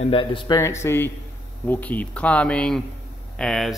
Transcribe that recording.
And that disparity will keep climbing as